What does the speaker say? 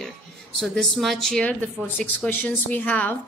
So this much here, the 4-6 questions we have.